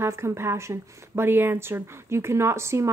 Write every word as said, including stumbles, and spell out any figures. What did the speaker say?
Have compassion. But he answered, You cannot see my